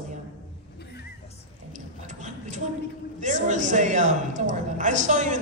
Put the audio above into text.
Leon. Thank you. Which one? Which one? There was a Don't worry about it. I saw you in